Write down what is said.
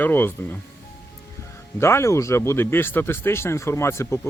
Роздумів. Далі вже буде більш статистична інформація по.